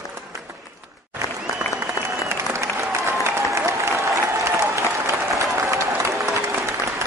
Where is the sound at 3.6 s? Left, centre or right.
Right.